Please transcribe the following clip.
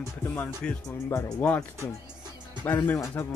Put them on the PS4 and about to watch them. About to make myself.